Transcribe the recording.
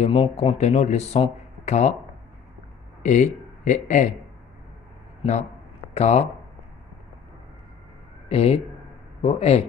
Mots contenant le son K, E et E. Non, K, E و E.